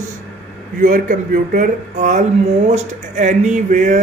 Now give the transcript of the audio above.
Your computer almost anywhere.